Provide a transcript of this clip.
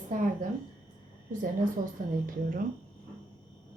Serdim. Üzerine sostan ekliyorum.